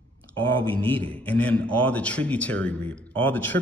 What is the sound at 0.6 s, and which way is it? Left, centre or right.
Speech, right.